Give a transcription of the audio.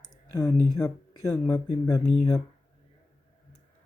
นี่ครับ เครื่องมาเป็นแบบนี้ครับ